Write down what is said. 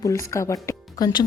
పులుసు కాబట్టి కొంచెం.